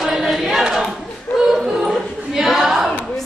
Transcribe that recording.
Летом. Ку-ку, мяу.